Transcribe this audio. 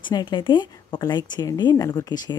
నచ్చినట్లయితే ఒక లైక్ చేయండి, నలుగురికి షేర్.